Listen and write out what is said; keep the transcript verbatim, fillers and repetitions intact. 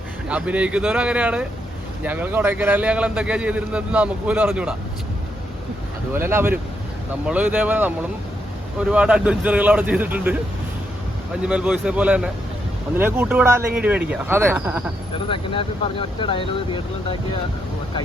അഭിനയിക്കുന്നവരും അങ്ങനെയാണ്. ഞങ്ങൾ കൊടൈക്കനാലിൽ ഞങ്ങൾ എന്തൊക്കെയാ ചെയ്തിരുന്നത് നമുക്ക് പോലും അറിഞ്ഞൂടാ. അതുപോലെ തന്നെ അവരും, നമ്മളും ഇതേപോലെ നമ്മളും ഒരുപാട് അഡ്വഞ്ചറുകൾ അവിടെ ചെയ്തിട്ടുണ്ട്, മഞ്ഞുമ്മൽ ബോയ്സിനെ പോലെ തന്നെ. ഒന്നിലെ കൂട്ടുകൂടാ, അല്ലെങ്കിൽ ഇടി മേടിക്കാം. അതെ. ചേട്ടൻ സെക്കൻഡ് ഹാഫിൽ പറഞ്ഞ ഒറ്റ ഡയലോഗ് തിയേറ്ററിൽ ഉണ്ടാക്കിയ.